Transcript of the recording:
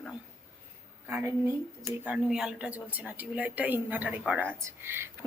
Current নেই, তো যেই কারণে ওই আলোটা জ্বলছে না। টিউবলাইটটা ইনভার্টারে করা আছে।